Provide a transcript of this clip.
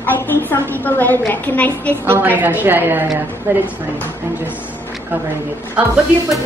I think some people will recognize this. Oh my gosh, yeah. But it's fine. I'm just covering it. What do you put?